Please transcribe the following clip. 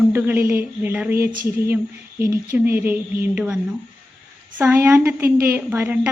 ചുണ്ടുകളിലെ വിളറിയ ചിരിയും എനിക്കുനേരെ നീണ്ടുവന്നു. സായാഹ്നത്തിന്റെ വരണ്ട.